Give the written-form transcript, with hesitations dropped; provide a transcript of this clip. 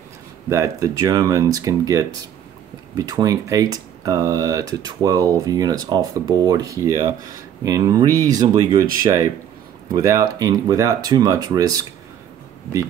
that the Germans can get between 8 to 12 units off the board here in reasonably good shape without too much risk.